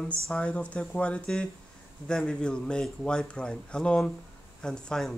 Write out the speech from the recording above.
Side of the equality. Then we will make y prime alone, and finally.